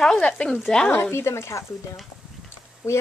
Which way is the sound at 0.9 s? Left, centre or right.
Left.